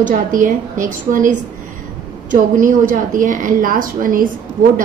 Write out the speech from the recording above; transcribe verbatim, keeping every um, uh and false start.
जाती है, next one is चौगुनी हो जाती है and last one is वो।